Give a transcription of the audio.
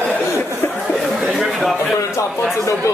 Top Bunsen, no.